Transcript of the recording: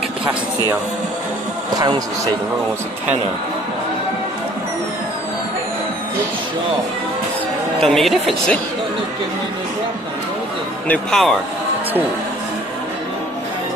Capacity of pounds at stake. Everyone wants a tenner. Good shot. Doesn't make a difference, see? Not no giving no grab now, does it? No power at all.